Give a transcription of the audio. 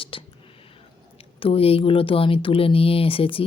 তো এইগুলো তো আমি তুলে নিয়ে এসেছি।